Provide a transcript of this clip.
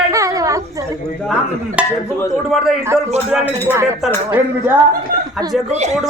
Jug తోడు పడితే ఇంటి పొద్దుగాల నుంచి పోటేస్తారు. ఏంటి బిడ్డ? ఆ జగ్గు తోడు.